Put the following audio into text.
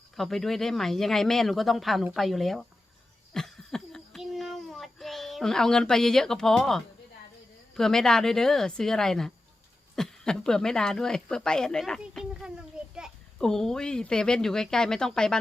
เขาไปด้วยได้ไหม ยังไงแม่หนูก็ต้องพาหนูไปอยู่แล้ว กินนมหมดแล้ว เอาเงินไปเยอะๆก็พอ เผื่อแม่ดาด้วยเด้อซื้ออะไรน่ะ เผื่อแม่ดาด้วยเผื่อป้าเอ็นด้วยนะ จะกินขนมเพชรด้วย โอ้ยเซเว่นอยู่ใกล้ๆไม่ต้องไปบ้าน